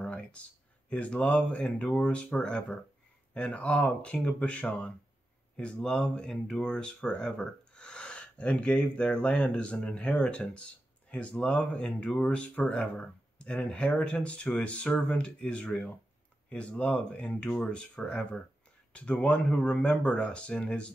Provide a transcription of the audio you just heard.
Amorites. His love endures forever. And Og, king of Bashan. His love endures forever. And gave their land as an inheritance. His love endures forever. An inheritance to his servant Israel. His love endures forever. To the one who remembered us in his